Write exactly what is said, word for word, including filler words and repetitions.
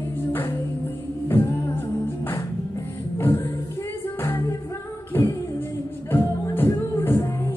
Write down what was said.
The way we are. One kiss away from killing. Don't you say.